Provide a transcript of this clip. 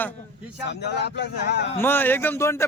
मग एकदम दोन.